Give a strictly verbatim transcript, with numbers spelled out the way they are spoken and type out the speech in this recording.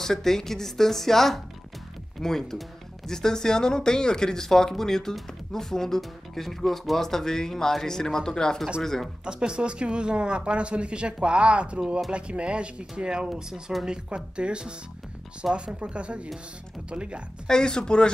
Você tem que distanciar muito. Distanciando não tem aquele desfoque bonito no fundo que a gente gosta de ver em imagens cinematográficas, as, por exemplo. As pessoas que usam a Panasonic G quatro, a Blackmagic, que é o sensor micro quatro terços, sofrem por causa disso. Eu tô ligado. É isso por hoje.